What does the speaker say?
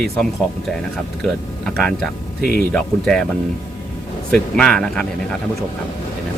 ซ่อมคอกุญแจนะครับ เกิดอาการจากที่ดอกกุญแจมัน สึกมากนะครับ เห็นไหมครับท่านผู้ชมครับเห็นไหม